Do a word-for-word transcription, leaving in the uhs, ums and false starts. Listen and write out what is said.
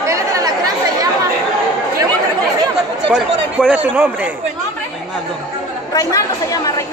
Él es de Alacrán, se llama. ¿Cuál, cuál es tu nombre? ¿Nombre? Reinaldo. Reinaldo se llama, Reinaldo.